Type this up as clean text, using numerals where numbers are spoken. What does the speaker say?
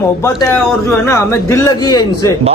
मोहब्बत है और जो है ना हमें दिल लगी है इनसे।